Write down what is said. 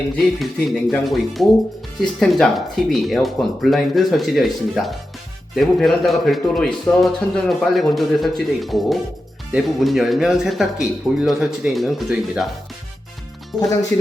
빌트인 냉장고 있고 시스템장, TV, 에어컨, 블라인드 설치되어 있습니다. 내부 베란다가 별도로 있어 천정형 빨래 건조대 설치되어 있고 내부 문 열면 세탁기, 보일러 설치되어 있는 구조입니다. 화장실은